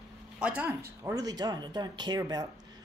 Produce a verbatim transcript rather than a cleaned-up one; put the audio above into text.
I don't. I really don't. I don't care about